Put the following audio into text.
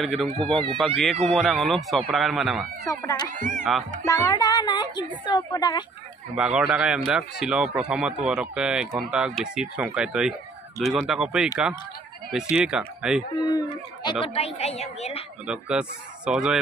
Gídungkubong, supak gíyekubong na ngolu, sopodagan ménama? Sopodagai. Ha? Bagor dagai nai, kintu sopodagai. Bagor dagai émdak, silo prothom tu odokké 1 ghonta besi songkai toi. 2 ghonta kopé ika, besi ika, ai. 1 ghonta ika ya gela. Odokké sojoy.